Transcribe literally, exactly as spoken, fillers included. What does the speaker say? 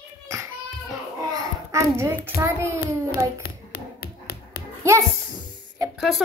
Andrew, try to like. Yes! Yep.